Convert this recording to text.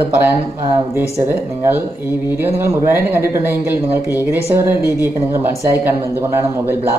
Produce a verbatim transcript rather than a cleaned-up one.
പറയാൻ ഉദ്ദേശിച്ചത്. നിങ്ങൾ ഈ വീഡിയോ നിങ്ങൾ മുഴുവനായിട്ടും കണ്ടിട്ടുണ്ടെങ്കിൽ നിങ്ങൾക്ക് ഏകദേശം ഒരു രീതിയൊക്കെ നിങ്ങൾ മനസ്സിലായി കാണും എന്തുകൊണ്ടാണ് മൊബൈൽ ബ്ലാസ്റ്റ്.